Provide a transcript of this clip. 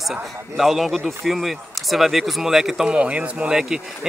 Ao longo do filme você vai ver que os moleques estão morrendo, os moleques.